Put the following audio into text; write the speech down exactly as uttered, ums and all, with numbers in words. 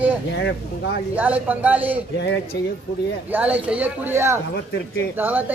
ஏழை பங்காளி ஏழை பங்காளி ஏழை செய்யக்கூடிய ஏழை செய்யக்கூடிய தவத்திற்கு தவத்தை.